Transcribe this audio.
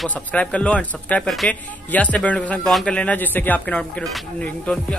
को सब्सक्राइब कर लो and subscribe करके यस से बेल नोटिफिकेशन को ऑन कर लेना, जिससे कि आपके रिंगटोन।